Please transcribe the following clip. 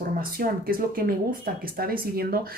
Transformación, que es lo que me gusta, que está decidiendo.